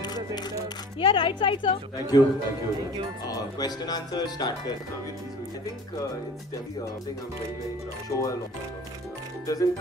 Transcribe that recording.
Yeah, right side, sir. Thank you. Thank you. Thank you. Question answer start कर. I think it's definitely a thing I'm very, very proud. Show a lot. It doesn't.